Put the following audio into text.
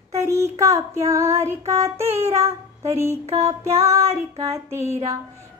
तरीका प्यार का तेरा, तरीका प्यार का तेरा।